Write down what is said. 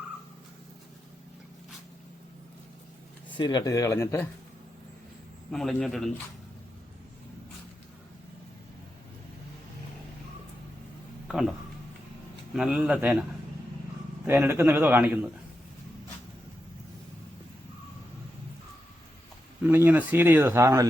Seal cut ചെയ്ത് കളഞ്ഞിട്ട് നമ്മളിങ്ങോട്ടിടുന്നു. കണ്ടോ, നല്ല തേന. തേനെടുക്കുന്ന വിധം കാണിക്കുന്നത്. നമ്മളിങ്ങനെ സീൽ ചെയ്ത സാധനങ്ങൾ.